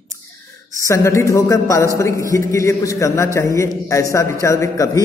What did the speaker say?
संगठित होकर पारस्परिक हित के लिए कुछ करना चाहिए, ऐसा विचार वे कभी।